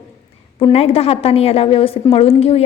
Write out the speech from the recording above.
पुन्हा एकदा हाताने याला व्यवस्थित मळून घेऊया.